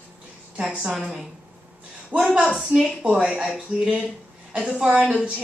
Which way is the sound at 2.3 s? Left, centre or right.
Centre.